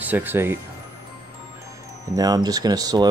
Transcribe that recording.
6/8. And now I'm just going to